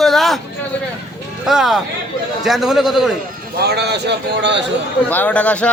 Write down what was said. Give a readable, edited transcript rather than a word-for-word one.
দাদা? হ্যাঁ, জ্যান্ত ফুলে কত করে? 12 টাকা 100, 15 টাকা 100। 12 টাকা 100।